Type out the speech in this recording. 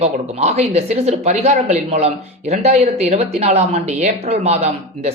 கொடுக்கும். ஆக இந்த சிறு சிறு பரிகாரங்களின் மூலம் 2024ஆம் ஆண்டு ஏப்ரல் மாதம் இந்த